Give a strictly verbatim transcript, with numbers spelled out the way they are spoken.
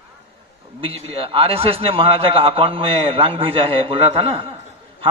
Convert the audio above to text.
R S S ने महाराजा का account में रंग भेजा है, बोल रहा था ना।